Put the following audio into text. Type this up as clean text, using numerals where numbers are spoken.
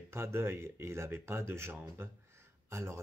Pas d'œil et il n'avait pas de jambes. Alors.